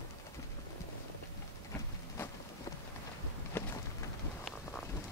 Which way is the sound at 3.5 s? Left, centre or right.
Left.